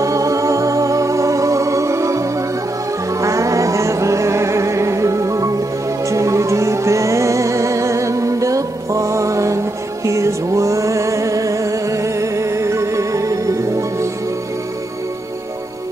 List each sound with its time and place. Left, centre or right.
0.0 s music: right